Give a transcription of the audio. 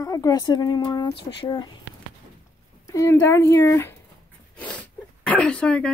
Aggressive anymore, that's for sure. And down here, sorry guys.